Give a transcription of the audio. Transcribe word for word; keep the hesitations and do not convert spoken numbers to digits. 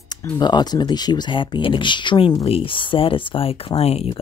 But ultimately, she was happy and extremely satisfied client, you guys.